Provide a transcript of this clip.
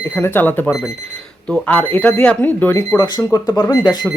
এখানে চালাতে পারবেন। তো আর এটা দিয়ে আপনি দৈনিক প্রোডাকশন করতে পারবেন 150।